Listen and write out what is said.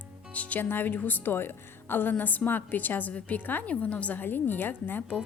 ще навіть густою, але на смак під час випікання воно взагалі ніяк не